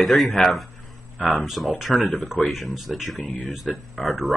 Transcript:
There you have some alternative equations that you can use that are derived.